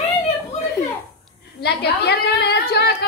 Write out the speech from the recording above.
La que pierde me da choco.